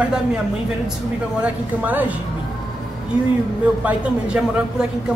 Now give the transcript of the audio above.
Da minha mãe vieram de Surubim para morar aqui em Camaragibe. E meu pai também, ele já morava por aqui em